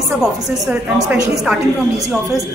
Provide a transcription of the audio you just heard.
Sub offices, sir, and especially starting from DC office.